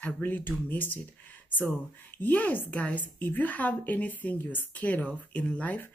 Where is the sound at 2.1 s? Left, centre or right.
Left.